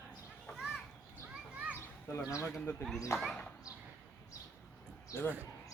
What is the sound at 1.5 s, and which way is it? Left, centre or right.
Children playing, centre.